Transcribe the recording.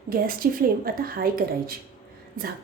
गॅसची फ्लेम आता हाय करायची.